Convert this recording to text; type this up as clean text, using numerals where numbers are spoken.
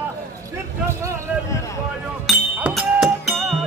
தீர்த்தமலையில் வாழும்.